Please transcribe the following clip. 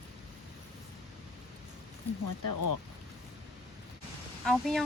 มันหัวแต่ออก เอาพี่